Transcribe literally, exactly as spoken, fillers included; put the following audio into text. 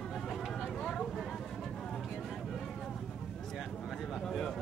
Ya, makasih Pak.